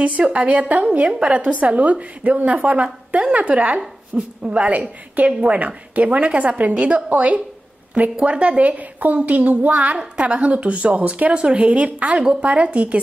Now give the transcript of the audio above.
Había tan bien para tu salud de una forma tan natural. Vale, qué bueno que has aprendido hoy. Recuerda de continuar trabajando tus ojos. Quiero sugerir algo para ti que